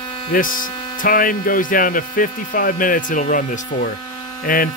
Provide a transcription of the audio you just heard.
This time goes down to 55 minutes it'll run this for. And